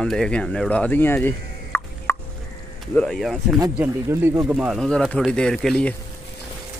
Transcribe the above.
लेके हमने उड़ा दी हैं जी। ज़रा यहाँ से ना झंडी झुंडी को घुमा लूँ ज़रा थोड़ी देर के लिए।